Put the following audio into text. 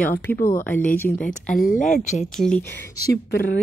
People were alleging that allegedly she